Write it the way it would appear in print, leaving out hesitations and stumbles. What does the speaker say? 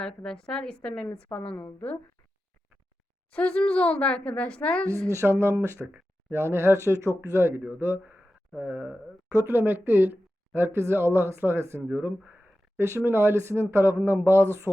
Arkadaşlar istememiz falan oldu. Sözümüz oldu arkadaşlar. Biz nişanlanmıştık. Yani her şey çok güzel gidiyordu. Kötülemek değil. Herkesi Allah ıslah etsin diyorum. Eşimin ailesinin tarafından bazı